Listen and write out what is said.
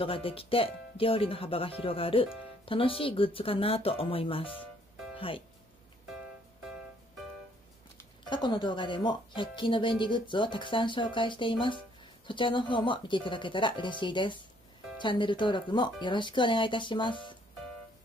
ができて、料理の幅が広がる楽しいグッズかなと思います。はい。過去の動画でも100均の便利グッズをたくさん紹介しています。そちらの方も見ていただけたら嬉しいです。チャンネル登録もよろしくお願いいたします。